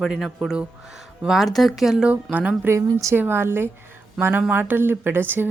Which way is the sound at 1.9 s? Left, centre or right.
Centre.